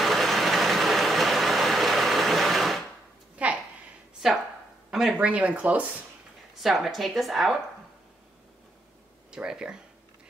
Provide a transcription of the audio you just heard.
Okay, so I'm gonna bring you in close. So I'm gonna take this out to right up here.